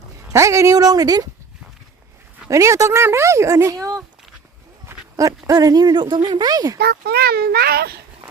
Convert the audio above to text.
ใช้ไอ้นิวลงหน่อยดิ ไอ้นิวตกน้ำได้เออนี่ เออไอ้นิวลูกตกน้ำได้ ตกน้ำไป